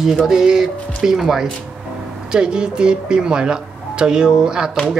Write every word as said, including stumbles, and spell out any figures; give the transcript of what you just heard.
意嗰啲邊位，即係呢啲邊位啦，就要壓到嘅。